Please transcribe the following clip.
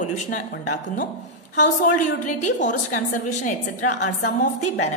Pollution ഉണ്ടാക്കുന്നു. Household utility, forest conservation etcetera are some of the benefits.